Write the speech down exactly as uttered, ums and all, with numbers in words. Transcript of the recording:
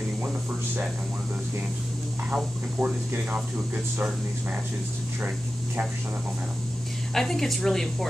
And you won the first set in one of those games. How important is getting off to a good start in these matches to try to capture some of that momentum? I think it's really important.